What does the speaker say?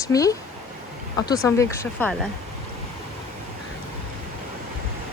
Mi? O, tu są większe fale.